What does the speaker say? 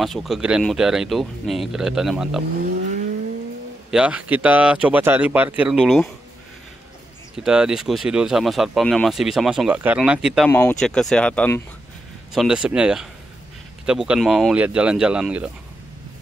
Masuk ke Grand Mutiara itu. Nih keretanya mantap. Ya, kita coba cari parkir dulu. Kita diskusi dulu sama satpamnya masih bisa masuk nggak? Karena kita mau cek kesehatan Shaun the Sheep-nya ya. Kita bukan mau lihat jalan-jalan gitu.